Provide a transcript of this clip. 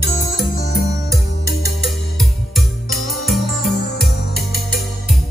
(no speech)